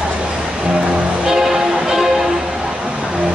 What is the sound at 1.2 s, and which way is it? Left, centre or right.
Music, centre.